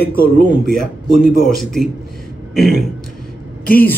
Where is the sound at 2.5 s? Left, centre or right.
Centre.